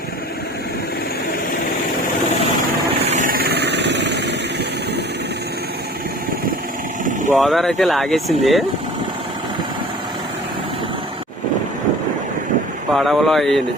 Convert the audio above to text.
గోదావరి అయితే లాగేసింది పడవలో అయ్యింది.